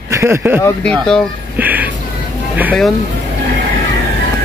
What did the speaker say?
Tawag dito. Ano ba yun?